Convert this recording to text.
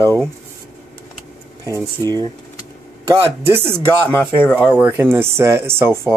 Pansear. God, this has got my favorite artwork in this set so far.